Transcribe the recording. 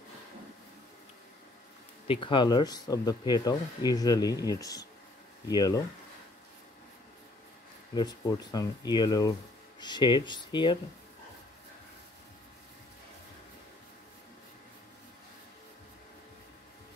The colors of the petal, usually it's yellow. Let's put some yellow shades here.